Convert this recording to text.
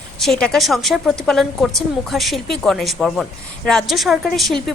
সেই টাকা সংসার প্রতিপালন করছেন মুখা শিল্পী গণেশ বর্মন। রাজ্য সরকারের শিল্পী।